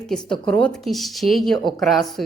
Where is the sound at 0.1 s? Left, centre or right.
Centre.